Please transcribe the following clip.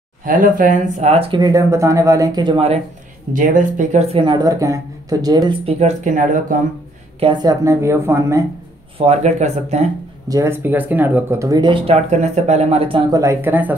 Hello friends, आज की video में बताने वाले हैं कि जो हमारे JBL speakers के नेटवर्क हैं, तो JBL speakers के नेटवर्क को हम कैसे अपने वीवो फ़ोन में फॉरवर्ड कर सकते हैं JBL speakers के नेटवर्क को। तो वीडियो स्टार्ट करने से पहले हमारे चैनल को लाइक करें,